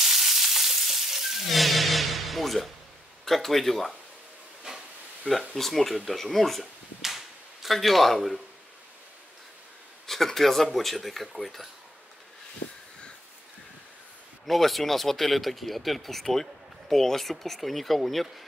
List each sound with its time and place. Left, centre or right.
0.1 s sizzle: centre
3.3 s speech: centre
5.3 s speech: right
5.6 s speech: centre
7.0 s a sound: centre
10.0 s speech: centre
14.4 s speech: centre